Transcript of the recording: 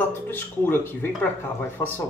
Tá tudo escuro aqui, vem pra cá, vai, faça.